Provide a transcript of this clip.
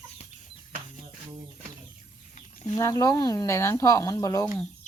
น้ำหนักลง น้ำหนักลง แต่หนังท้องมันบ่ลง